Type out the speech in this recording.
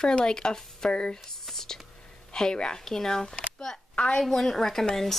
For like a first Hayrack, you know. But I wouldn't recommend